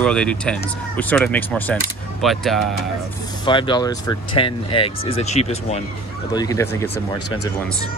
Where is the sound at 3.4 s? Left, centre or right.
Centre.